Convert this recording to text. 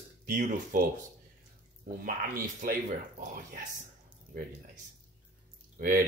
Beautiful umami flavor. Oh yes, very nice. Very.